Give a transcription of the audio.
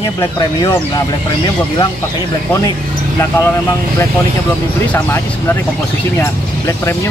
Black Premium. Nah, Black Premium gue bilang pakainya Black Ponic. Nah, kalau memang Black Ponicnya belum dibeli, sama aja sebenarnya komposisinya. Black Premium.